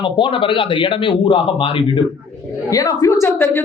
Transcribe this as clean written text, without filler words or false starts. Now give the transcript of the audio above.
போன பிறகு அந்த இடமே ஊராக மாறிவிடும். ஏன்னா ஃபியூச்சர் தெரிஞ்சது.